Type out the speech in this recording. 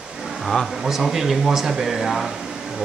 啊？我手機影 WhatsApp 俾你啊。